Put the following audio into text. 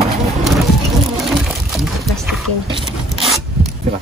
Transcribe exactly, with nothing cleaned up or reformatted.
Plastikin.